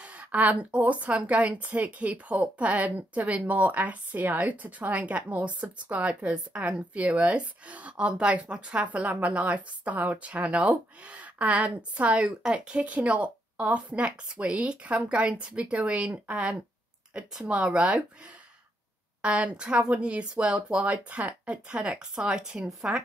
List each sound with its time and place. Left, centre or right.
0.0 s a woman's voice: centre
19.2 s a woman's voice: centre